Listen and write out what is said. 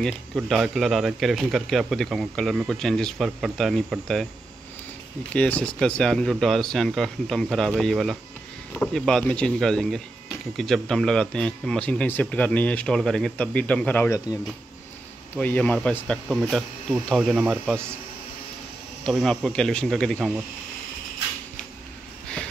क्यों dark colour आ रहा है। कैलिब्रेशन करके आपको दिखाऊंगा कलर में कोई चेंजेस फ़र्क पड़ता है नहीं पड़ता है। ये केस इसका सैन जो डार्क सैन का ड्रम ख़राब है ये वाला, ये बाद में चेंज कर देंगे क्योंकि जब ड्रम लगाते हैं मशीन कहीं शिफ्ट करनी है, इंस्टॉल करेंगे तब भी ड्रम ख़राब हो जाती है जल्दी। तो ये हमारे पास स्पेक्ट्रोमीटर 2000 हमारे पास, तो अभी मैं आपको कैलिब्रेशन करके दिखाऊंगा।